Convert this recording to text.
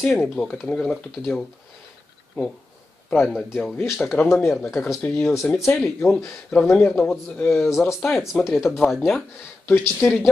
Сеянный блок, это, наверное, кто-то делал, ну, правильно делал, видишь, так равномерно, как распределился мицелий, и он равномерно вот зарастает. Смотри, это 2 дня, то есть 4 дня.